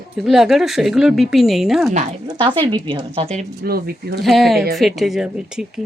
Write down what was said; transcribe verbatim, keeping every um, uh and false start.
এগুলো এগারোশো। এগুলোর বিপি নেই না? না, এগুলো তাঁতের বিপি হবে, তাঁতের গুলো বিপি হলে তো ফেটে যাবে। হ্যাঁ, ফেটে যাবে ঠিকই।